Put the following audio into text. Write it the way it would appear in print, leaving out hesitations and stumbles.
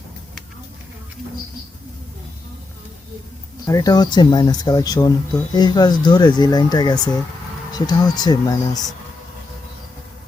আর এটা হচ্ছে minus collection. তো এই পাশ ধরে যে লাইনটা গেছে সেটা হচ্ছে মাইনাস।